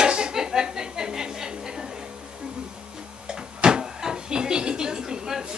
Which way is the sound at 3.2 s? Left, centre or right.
Right.